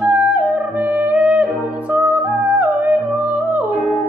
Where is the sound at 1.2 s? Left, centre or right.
Centre.